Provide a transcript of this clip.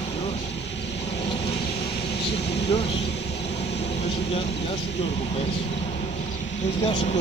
Ποιος; Είσαι κουπιός. Πες γεια σου Γιώργο, πες. Πες γεια σου.